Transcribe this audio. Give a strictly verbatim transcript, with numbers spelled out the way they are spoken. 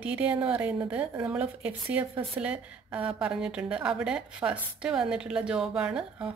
Criteria എന്ന് പറയുന്നത് നമ്മൾ F C F എസിൽ പറഞ്ഞിട്ടുണ്ട്. അവിടെ ഫസ്റ്റ് വന്നിട്ടുള്ള ജോബാണ്. ആ.